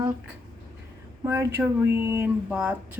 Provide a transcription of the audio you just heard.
Margarine, butter.